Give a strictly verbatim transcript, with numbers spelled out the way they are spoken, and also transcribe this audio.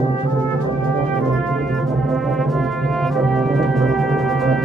(no speech)